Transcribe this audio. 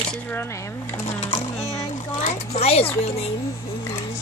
His real name. And Maya's real name.